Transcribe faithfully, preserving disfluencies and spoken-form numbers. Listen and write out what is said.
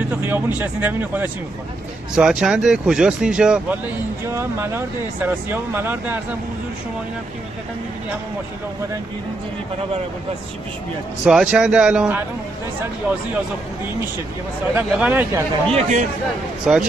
تو خیابون نشستین ببینید خدا چی می‌خواد. ساعت چنده؟ کجاست اینجا؟ والا اینجا ملارد، سراسیاب ملارد. عرضم به حضور شما اینم که ملت هم می‌بینی همه ماشین اومدن بیرون، ببینی پناه برای بس چی پیش میاد. ساعت چنده الان؟ الان حدود ساعت یازده یازده خورده می‌شه دیگه. من ساعتم نگاه نکردم. یه که ساعت.